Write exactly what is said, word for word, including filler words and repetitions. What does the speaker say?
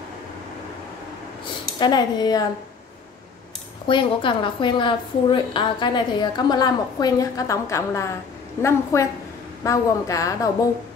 Cái này thì khoen của cần là khoen Fury, à, cái này thì có mười lăm một khoen nha, có tổng cộng là năm khoen bao gồm cả đầu bu.